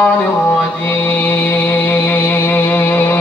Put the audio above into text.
الرجيم.